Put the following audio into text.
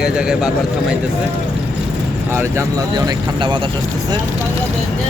জায়গায় বারবার থামাইতেছে, আর জানলা দিয়ে অনেক ঠান্ডা বাতাস আসতেছে।